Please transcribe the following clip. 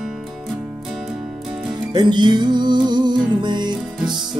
And you make the sun.